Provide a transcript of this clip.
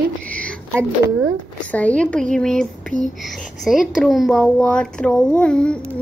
Ada, saya pergi mimpi. Saya turun bawah terowong.